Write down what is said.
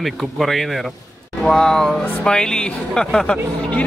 നിൽക്കും കുറേ നേരം. സ്മൈലി. ഈ.